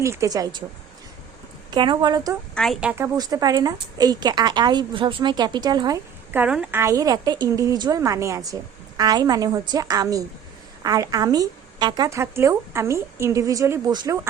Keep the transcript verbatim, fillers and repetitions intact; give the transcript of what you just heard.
লিখতে চাইছো। কেন বলো তো আই একা বসতে পারে না? এই আই সবসময় ক্যাপিটাল হয়, কারণ আইয়ের একটা ইন্ডিভিজুয়াল মানে আছে। আই মানে হচ্ছে আমি, আর আমি একা থাকলেও, আমি ইন্ডিভিজুয়ালি বসলেও।